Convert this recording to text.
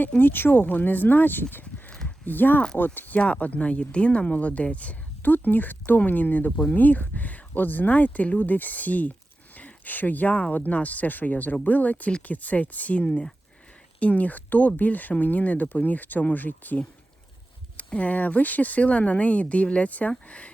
Нічого не значить. Я одна єдина молодець. Тут ніхто мені не допоміг. От знайте, люди всі, що я одна, все, що я зробила, тільки це цінне. І ніхто більше мені не допоміг в цьому житті. Вищі сили на неї дивляться.